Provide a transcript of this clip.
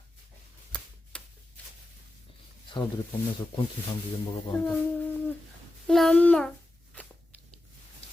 사람들이 보면서 군침 삼키게 먹어봐 한번. 엄마.